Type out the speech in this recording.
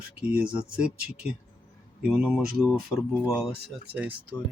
Трошки є зацепчики, і воно, можливо, фарбувалося, ця історія.